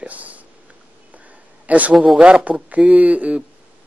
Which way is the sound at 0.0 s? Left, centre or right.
Right.